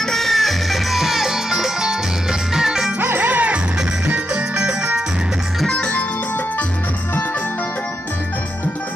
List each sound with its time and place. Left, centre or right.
0.0 s music: centre
3.0 s music: right
4.6 s music: centre
5.7 s music: centre